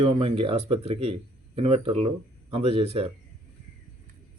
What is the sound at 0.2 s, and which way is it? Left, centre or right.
Speech, right.